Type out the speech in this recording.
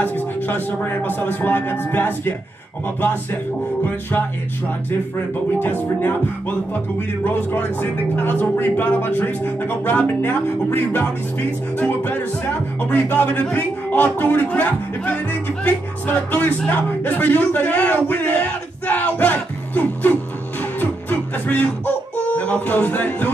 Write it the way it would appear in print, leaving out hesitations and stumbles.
Baskets. Try to separate myself, that's why I got this basket on my bicep. Gonna try and try different, but we desperate now. Motherfucker, we did rose gardens in the clouds. I'm rebounding my dreams like I'm robbing now. I'm rerouting these beats to a better sound. I'm reviving the beat all through the ground. And feel it in your feet, smell it through your snout. That's where you the air with it. Hey, do, do, do, do. That's where you. Ooh, ooh. Let my flows let loose.